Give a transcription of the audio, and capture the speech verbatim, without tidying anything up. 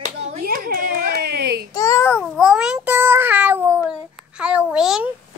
Yay! To going to Halloween. Halloween.